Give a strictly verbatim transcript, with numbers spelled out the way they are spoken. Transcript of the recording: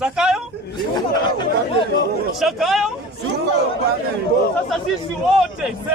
Zakayo? Shakayo? Sasa sisi wote.